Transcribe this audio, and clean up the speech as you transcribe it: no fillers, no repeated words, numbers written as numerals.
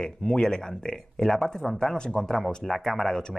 Muy elegante. En la parte frontal nos encontramos la cámara de 8